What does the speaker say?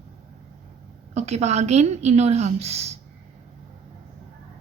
ஓகேவா? அகெயின் இன்னொரு ஹம்ஸ்.